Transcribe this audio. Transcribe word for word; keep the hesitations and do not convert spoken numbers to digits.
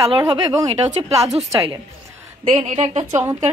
সালোয়ার হবে এবং এটা হচ্ছে প্লাজো স্টাইলে। দেন এটা একটা চমৎকার।